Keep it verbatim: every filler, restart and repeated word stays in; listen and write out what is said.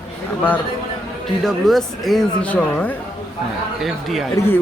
আবার TWS ANC সহ, হ্যাঁ। হ্যাঁ, এফডিআই। এটা কি?